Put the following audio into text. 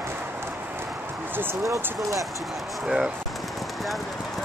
You're just a little to the left too much. Yeah. Get out of there.